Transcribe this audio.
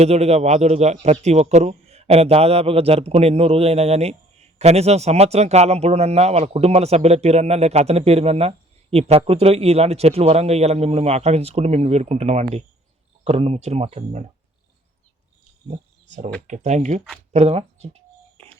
చేదోడుగా వాదోడుగా ప్రతి ఒక్కరూ ఆయన దాదాపుగా జరుపుకునే ఎన్నో రోజులైనా కానీ కనీసం సంవత్సరం కాలం పొడవునన్నా వాళ్ళ కుటుంబాల సభ్యుల పేరన్నా లేక అతని పేరునన్నా ఈ ప్రకృతిలో ఇలాంటి చెట్లు వరంగా ఇవ్వాలని మిమ్మల్ని ఆకాంక్షించుకుంటూ మిమ్మల్ని వేడుకుంటున్నామండి. ఒక రెండు ముచ్చట్లు మాట్లాడండి మేడం. సరే, okay, thank you. పెడదామా?